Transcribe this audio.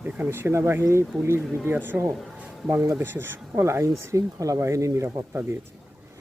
এখানে সেনাবাহিনী, police, BDR সহ বাংলাদেশের সকল আইন শৃঙ্খলা বাহিনী নিরাপত্তা দিয়েছে।